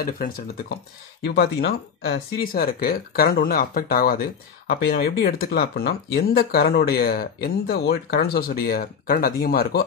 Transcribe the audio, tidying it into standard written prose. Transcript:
Difference எடுத்துக்கும். இப்போ பார்த்தீங்கன்னா சீரியஸாக இருக்குது, கரண்ட் ஒன்றும் அஃபெக்ட் ஆகாது. அப்போ நம்ம எப்படி எடுத்துக்கலாம் அப்படின்னா, எந்த கரண்டோடைய எந்த வோல்ட் கரண்ட் சோர்ஸுடைய கரண்ட் அதிகமாக இருக்கோ.